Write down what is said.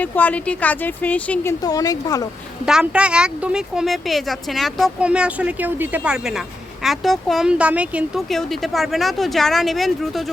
Quality, কাজের finishing কিন্তু অনেক ভালো। দামটা একদমই কমে পেয়ে যাচ্ছেন। এত কমে আসলে কেউ দিতে পারবে না, এত কম দামে কিন্তু কেউ দিতে পারবে না। তো যারা নেবেন দ্রুত।